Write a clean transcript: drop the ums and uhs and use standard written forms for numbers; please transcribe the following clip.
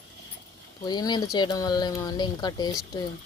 పొయ్యి మీద చేయడం వల్ల ఏమో అండి ఇంకా టేస్ట్.